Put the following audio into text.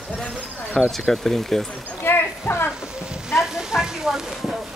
Ha, ce Caterinca e asta. Gareth, come on. That's the truck you wanted. So.